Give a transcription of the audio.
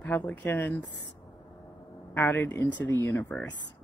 Republicans added into the universe.